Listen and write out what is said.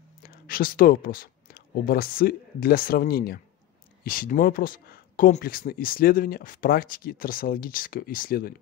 Шестой вопрос. Образцы для сравнения. И седьмой вопрос. Комплексные исследования в практике трасологического исследования.